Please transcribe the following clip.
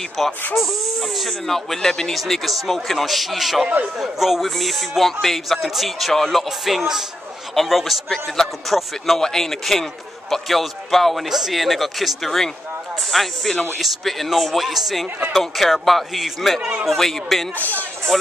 Cheaper. I'm chilling out with Lebanese niggas smoking on shisha. Roll with me if you want, babes, I can teach ya a lot of things. I'm well respected like a prophet, no I ain't a king. But girls bow when they see a nigga kiss the ring. I ain't feeling what you're spitting or what you sing. I don't care about who you've met or where you've been. All